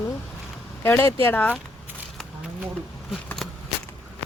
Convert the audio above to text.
എവിടെ എത്തിയടാ?